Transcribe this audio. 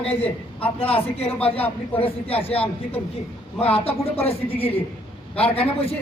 सांगायचे आपल्याला असं केलं पाहिजे, आपली परिस्थिती अशी, अमकी तमकी. मग आता कुठे परिस्थिती गेली? कारखान्यापाशी.